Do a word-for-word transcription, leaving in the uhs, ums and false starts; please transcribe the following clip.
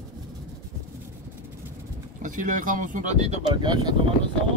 Así lo dejamos un ratito para que vaya tomando sabor.